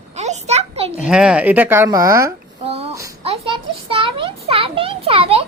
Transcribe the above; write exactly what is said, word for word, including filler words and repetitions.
আমি স্টপ করে দিচ্ছি। হ্যাঁ, এটা কার মা? ও, ওই seven seven seven.